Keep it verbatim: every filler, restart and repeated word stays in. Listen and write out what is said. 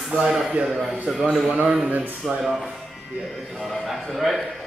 Slide off the other arm. So go under one arm and then slide off the other. Uh, back to the right.